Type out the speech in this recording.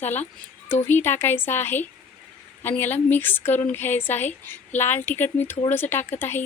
मसाला तोही टाकायचा आहे आणि याला मिक्स करून घ्यायचा आहे. लाल तिखट मी थोडंसं टाकत आहे.